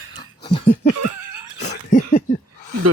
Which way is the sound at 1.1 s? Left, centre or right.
Right.